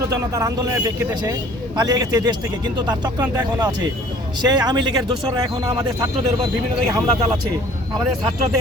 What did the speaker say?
জনতার আন্দোলনের প্রেক্ষিতে সে পালিয়ে গেছে দেশ থেকে, কিন্তু তার চক্রান্ত এখনো আছে। সেই আওয়ামী লীগের দোসররা এখন আমাদের ছাত্রদের উপর বিভিন্ন জায়গায় হামলা চালাচ্ছে। আমাদের ছাত্রদের।